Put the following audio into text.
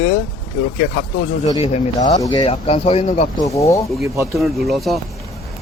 이렇게 각도 조절이 됩니다. 요게 약간 서 있는 각도고, 여기 버튼을 눌러서.